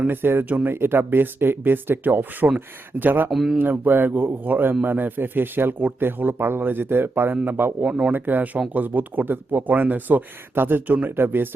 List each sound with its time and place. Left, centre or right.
0.1 s speech: right
0.4 s speech: right
0.7 s speech: right
3.2 s speech: centre
3.6 s speech: right
7.9 s speech: right
8.1 s speech: right